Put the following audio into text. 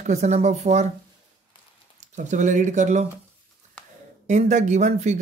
Question number 4, सबसे पहले read कर लो। In the given figure.